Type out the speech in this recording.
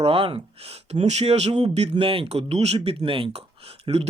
Правильно. Тому що я живу бідненько, дуже бідненько.